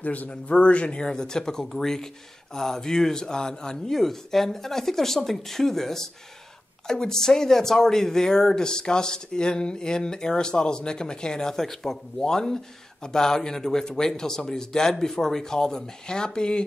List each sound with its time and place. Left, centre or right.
0.0 s a man's voice: left
1.0 s speech: centre